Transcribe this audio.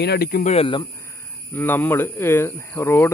അടിക്കുമ്പോഴെല്ലാം നമ്മൾ റോഡ്.